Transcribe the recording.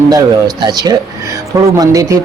સુંદર વ્યવસ્થા છે. થોડું મંદિરથી.